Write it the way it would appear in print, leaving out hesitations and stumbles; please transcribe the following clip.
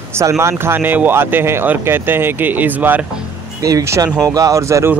सलमान खान है वो आते हैं और कहते हैं कि इस बार इविक्शन होगा और ज़रूर।